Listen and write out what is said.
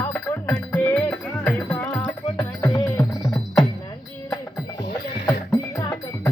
பொன்வண்டே கிட்டே வா பொன்வண்டே, சின்னஞ்சிறு.